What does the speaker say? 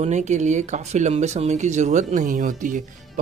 होने के लिए काफ़ी लंबे समय की ज़रूरत नहीं होती है।